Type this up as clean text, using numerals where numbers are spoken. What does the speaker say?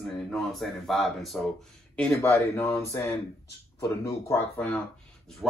You know what I'm saying, and vibing. So anybody, you know what I'm saying, for the new Croc fam, it's